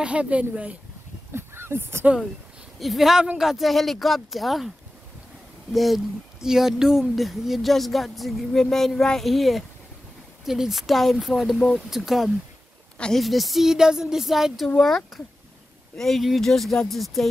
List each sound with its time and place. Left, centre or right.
0.0 s speech: centre
1.3 s speech: right
2.8 s speech: centre
5.7 s speech: centre